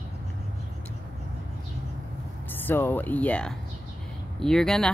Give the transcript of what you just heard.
So yeah, you're gonna